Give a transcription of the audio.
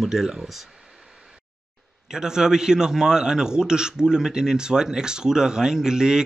Modell aus. Ja, dafür habe ich hier nochmal eine rote Spule mit in den zweiten Extruder reingelegt.